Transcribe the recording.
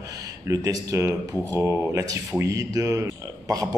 Le test pour la typhoïde. Par rapport